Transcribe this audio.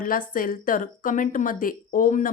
असेल तर कमेंटमध्ये ओम.